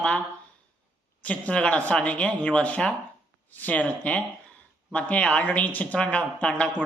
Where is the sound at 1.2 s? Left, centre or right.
Left.